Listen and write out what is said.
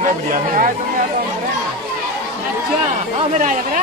बिरयानी। अच्छा हाँ मेरा।